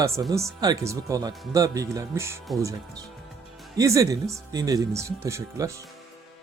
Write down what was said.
Yazarsanız herkes bu konu hakkında bilgilenmiş olacaktır. İzlediğiniz, dinlediğiniz için teşekkürler.